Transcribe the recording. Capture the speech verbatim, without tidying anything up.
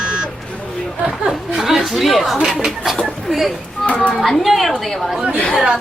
둘이 둘이 해. 안녕이라고 되게 말하지.